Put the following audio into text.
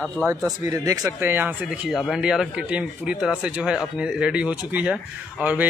आप लाइव तस्वीरें देख सकते हैं यहाँ से। देखिए अब एनडीआरएफ की टीम पूरी तरह से जो है अपनी रेडी हो चुकी है और वे।